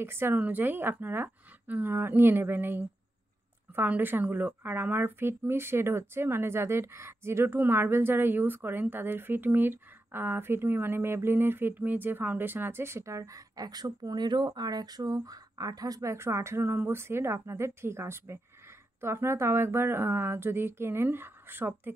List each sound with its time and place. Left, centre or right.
0.0 s a woman's voice: right